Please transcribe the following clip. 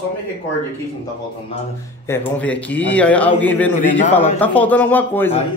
Só me recorde aqui que não tá faltando nada. É, vamos ver aqui, aí alguém vê no vídeo e fala, tá faltando alguma coisa. Aí.